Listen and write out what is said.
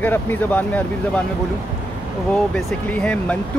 अगर अपनी ज़बान में, अरबी ज़बान में बोलूँ, वो बेसिकली है मंतू।